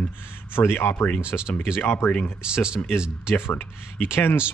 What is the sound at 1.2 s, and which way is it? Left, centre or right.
A man's voice, right.